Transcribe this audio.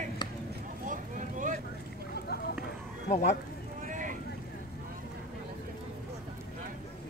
Come on, Mark.